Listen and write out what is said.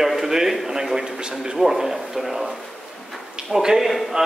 Today, and I'm going to present this work. I am Antonio Nadal. Okay,